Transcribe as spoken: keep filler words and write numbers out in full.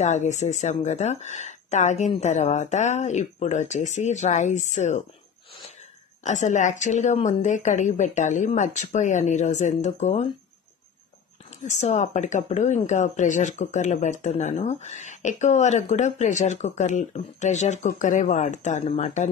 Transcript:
తాగేసేసాం కదా. తాగిన తర్వాత ఇప్పుడు వచ్చేసి రైస్. అసలు యాక్చువల్గా ముందే కడిగి పెట్టాలి, మర్చిపోయాను ఈరోజు ఎందుకో. సో అప్పటికప్పుడు ఇంకా ప్రెషర్ కుక్కర్లో పెడుతున్నాను. ఎక్కువ వరకు కూడా pressure cooker pressure కుక్కరే వాడతాను అనమాట.